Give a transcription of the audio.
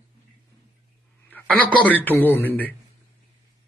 Ana kɔbiri tongo minde.